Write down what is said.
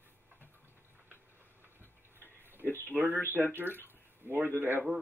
It's learner-centered more than ever.